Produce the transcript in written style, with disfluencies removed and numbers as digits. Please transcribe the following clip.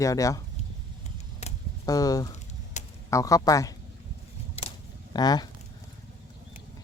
ดี๋ยว เออ เอาเข้าไป นะ